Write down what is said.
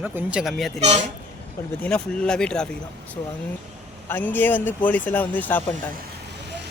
கொஞ்சம் கம்மியாக தெரியுது. பட் பார்த்தீங்கன்னா ஃபுல்லாகவே டிராஃபிக் தான். ஸோ அங்கேயே வந்து போலீஸ் எல்லாம் வந்து ஸ்டாப் பண்ணிட்டாங்க.